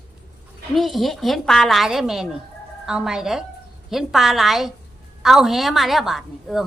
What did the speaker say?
มีเห็นปลาหลายได้แม่นี่ เอาไหมเด้เห็นปลาหลาย เอาแหมาแล้วบาดนี่เออ